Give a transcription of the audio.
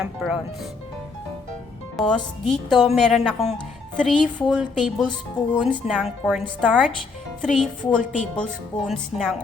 Ng prawns. Tapos, dito meron akong 3 full tablespoons ng cornstarch, 3 full tablespoons ng